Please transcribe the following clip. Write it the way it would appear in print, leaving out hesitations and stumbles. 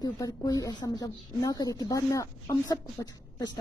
के ऊपर कोई ऐसा मतलब ना करे कि बाद में हम सबको पछता।